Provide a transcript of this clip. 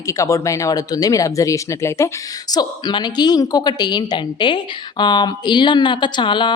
Cupboard పైన పడుతుంది మీరు అబ్జర్వ్ చేసినట్లయితే. సో మనకి ఇంకొకటి ఏంటంటే ఇల్లు అన్నాక చాలా.